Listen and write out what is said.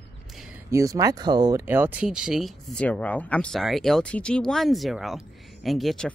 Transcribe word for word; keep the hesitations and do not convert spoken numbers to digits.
Use my code L T G zero, I'm sorry, L T G one zero, and get your